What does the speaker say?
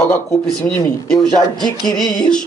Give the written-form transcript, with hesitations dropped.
Joga a culpa em cima de mim. Eu já adquiri isso.